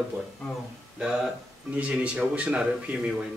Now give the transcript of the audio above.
जाबोबाय। दा निजेनि सायावबो सोनारो PMAY।